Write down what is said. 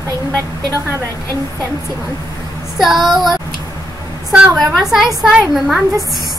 Thing, but they don't have any fancy one. So where was I? Sorry, my mom just